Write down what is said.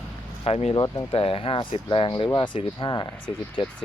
ใครมีรถตั้งแต่ 50 แรงหรือว่า 45 47